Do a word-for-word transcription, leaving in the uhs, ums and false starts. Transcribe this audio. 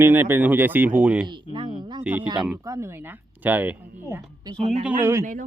นี่นี่เป็นหัวใจสีชมพูนี่ นั่งนั่ง สีสีดำ ทำงานอยู่ก็เหนื่อยนะ ใช่ บางทีนะเป็น สูงจังเลย ใน